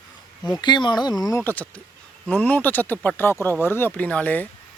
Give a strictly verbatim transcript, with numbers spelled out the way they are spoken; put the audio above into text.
முக்கியமானது நுண்ணூட்டச்சத்து. நுண்ணூட்டச்சத்து பற்றாக்குறை வருது அப்படின்னாலே.